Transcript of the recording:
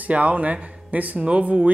Né, nesse novo.